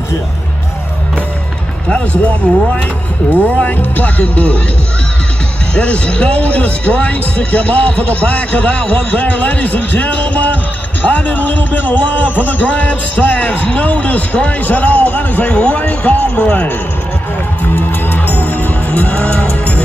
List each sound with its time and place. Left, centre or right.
1.9 s a man's voice: left
5.8 s a man's voice: left
17.7 s music: left